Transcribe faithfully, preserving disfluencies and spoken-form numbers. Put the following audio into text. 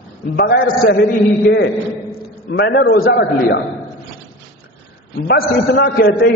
बगैर सहरी ही के मैंने रोजा रख लिया। बस इतना कहते।